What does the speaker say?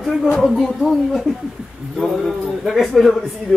Ang gutom. Duwang grupo. Nag-explain naman si Ido.